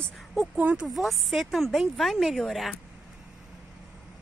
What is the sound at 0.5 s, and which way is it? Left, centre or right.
Speech, right.